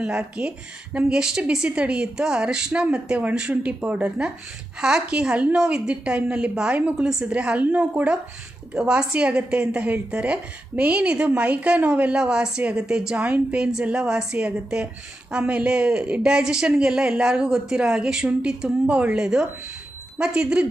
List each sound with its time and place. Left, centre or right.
0.0 s a woman's voice: centre